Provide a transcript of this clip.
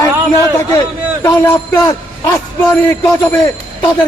না থাকে, তাহলে আপনার আসমানি গজবে তাদের।